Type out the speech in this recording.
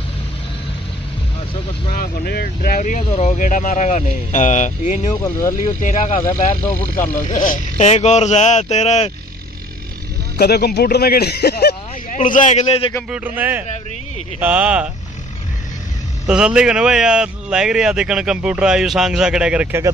855 कोनी, ड्राइवरी तो रो गेड़ा मारेगा नहीं। हाँ। ये न्यू कंदर लियो तेरा का था, बाहर 2 फुट चल रहा। एक और है तेरा, कदे कंप्यूटर ने गेड़े, हाँ, उलझा के ले जे कंप्यूटर ने। ड्राइवरी। हाँ। तसल्ली करने भाई यार, लग रही है देखण कंप्यूटर आयु सांग सा कड़ा के रखा।